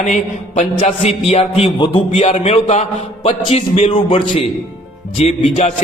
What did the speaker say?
અને 85 પીઆરથી વધુ પીઆર મેળવતા 25 બેલું બળશે, જે બીજા.